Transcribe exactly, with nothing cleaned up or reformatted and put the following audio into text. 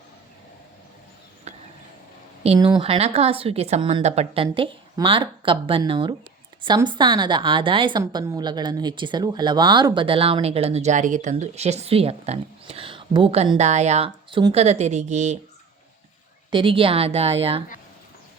ಇನ್ನು ಹಣಕಾಸುಗೆ ಸಂಬಂಧಪಟ್ಟಂತೆ mark Cubbon ಅವರು ಸಂಸ್ಥಾನದ ಆದಾಯ ಸಂಪನ್ಮೂಲಗಳನ್ನು ಹೆಚ್ಚಿಸಲು ಹಲವಾರು ಬದಲಾವಣೆಗಳನ್ನು ಜಾರಿಗೆ ತಂದು ಯಶಸ್ವಿಯಾಗ್ತಾನೆ. ಭೂಕಂದಾಯ, ಸುಂಕದ ತೆರಿಗೆ, ತೆರಿಗೆ ಆದಾಯ.